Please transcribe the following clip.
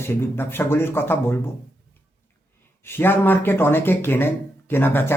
সেই ব্যবসাগুলির কথা বলবো। শেয়ার মার্কেট অনেকে কেনেন, কেনা বেচা।